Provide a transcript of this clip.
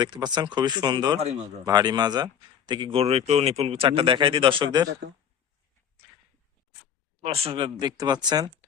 দেখতে পাচ্ছেন খুবই সুন্দর ভারী মাজা। দেখি গরুর একটু নিপুল চারটা দেখাই দিই দর্শকদের। দর্শকরা দেখতে পাচ্ছেন।